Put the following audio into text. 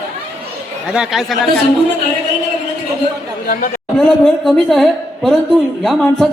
दादा, काय सांगाल? आता संपूर्ण कार्यकारिणीला विनंती करतोय. आपल्याला वेळ कमीच आहे, परंतु या माणसाचा.